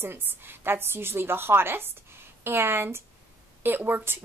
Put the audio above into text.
Since that's usually the hottest, and it worked.